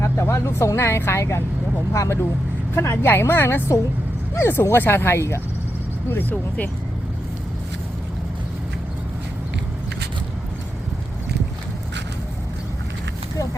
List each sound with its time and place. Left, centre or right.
0.0 s a sound: left
0.8 s speech: left
6.1 s speech: left